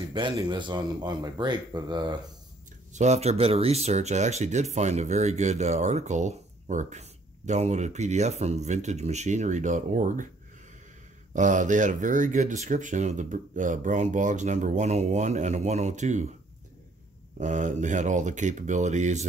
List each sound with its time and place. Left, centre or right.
0.1 s speech: centre
2.9 s speech: right
11.3 s speech: right
17.4 s speech: right